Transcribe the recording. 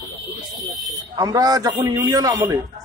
আমরা যখন ইউনিয়ন আমলে